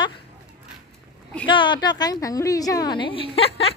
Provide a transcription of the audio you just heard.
Có cho căng thẳng lý do này.